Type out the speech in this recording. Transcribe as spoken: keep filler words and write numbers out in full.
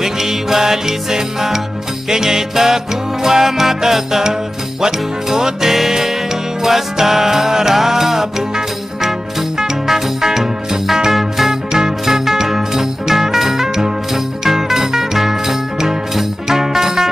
Wengi walisema Kenya itakuwa matata, watu wote wastaarabu.